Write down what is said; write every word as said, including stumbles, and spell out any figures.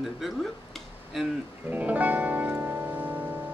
Um.